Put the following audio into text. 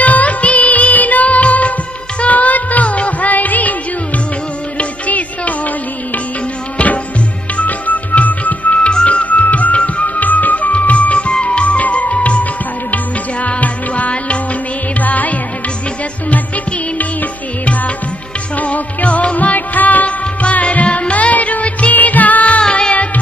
कीनो, सो तो हरि जू रुचि सो लीनो। खरबूजा रुआलो मेवा, यह विधि जसुमति कीनी सेवा। छोक्यो मठा परम रुचिदायक।